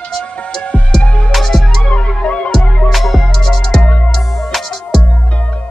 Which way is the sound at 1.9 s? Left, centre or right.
Left.